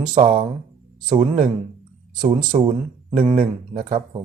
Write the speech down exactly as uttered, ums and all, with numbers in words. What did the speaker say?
สอง ศูนย์ หนึ่ง ศูนย์ ศูนย์ หนึ่ง หนึ่ง นะครับผม